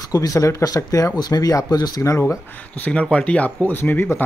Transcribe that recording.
को भी सेलेक्ट कर सकते हैं, उसमें भी आपका जो सिग्नल होगा तो सिग्नल क्वालिटी आपको उसमें भी बता।